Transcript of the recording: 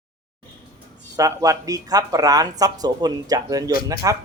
สวัสดีครับร้านทรัพย์โสพลเจริญยนต์นะครับ